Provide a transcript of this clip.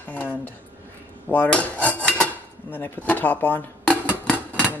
and water, and then I put the top on. And